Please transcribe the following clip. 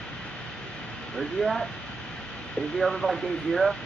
Where's he at? Is he over by gate 0?